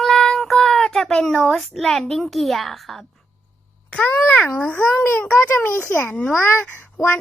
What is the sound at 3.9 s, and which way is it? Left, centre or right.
A child's voice, left.